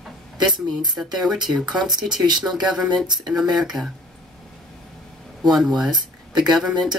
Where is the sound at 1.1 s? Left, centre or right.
Centre.